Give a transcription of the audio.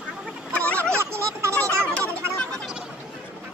ले ले, अक्की ले, तू पहले ले जाओ, हो गया, जल्दी खा लो।